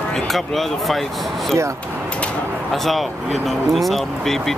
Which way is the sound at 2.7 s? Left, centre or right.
Centre.